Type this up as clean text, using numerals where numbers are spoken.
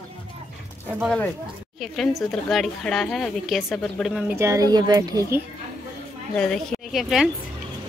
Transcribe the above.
देखिए फ्रेंड्स उधर गाड़ी खड़ा है, अभी केशव और बड़ी मम्मी जा रही है, बैठेगी। देखिए फ्रेंड्स।